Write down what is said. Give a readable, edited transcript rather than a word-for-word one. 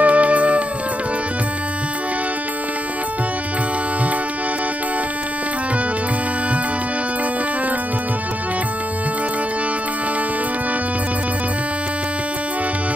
(no speech)